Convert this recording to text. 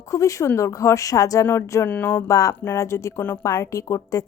খুবই সুন্দর ঘর সাজানোর জন্য, বা আপনারা যদি কোনো পার্টি করতে